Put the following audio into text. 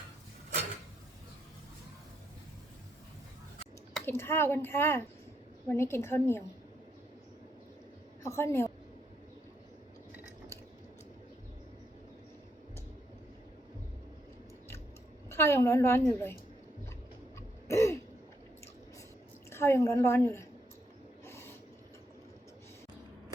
กินข้าวกันค่ะ วันนี้กินข้าวเหนียว เอาข้าวเหนียว ข้าวยังร้อนๆอยู่เลย ข้าวยังร้อนๆอยู่เลย